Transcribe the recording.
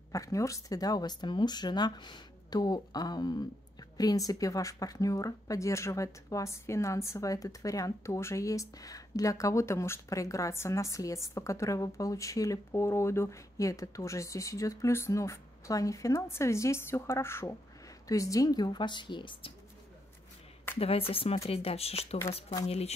Партнерстве, да, у вас там муж, жена, то, в принципе, ваш партнер поддерживает вас финансово, этот вариант тоже есть. Для кого-то может проиграться наследство, которое вы получили по роду, и это тоже здесь идет плюс, но в плане финансов здесь все хорошо, то есть деньги у вас есть. Давайте смотреть дальше, что у вас в плане личного.